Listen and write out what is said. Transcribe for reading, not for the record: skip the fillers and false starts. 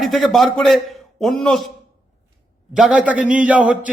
থেকে বার করে অন্য জায়গায় তাকে নিয়ে যাওয়া হচ্ছে।